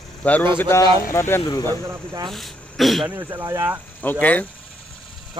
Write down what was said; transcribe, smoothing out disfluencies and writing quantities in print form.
Baru kita rapikan dulu, Bang. Baru kita rapikan. Ini wis layak. Oke. Ya.